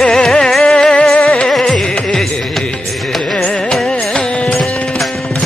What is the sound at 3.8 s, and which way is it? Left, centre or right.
Music, centre.